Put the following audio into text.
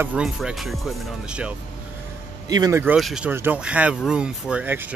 Room for extra equipment on the shelf. Even the grocery stores don't have room for extra.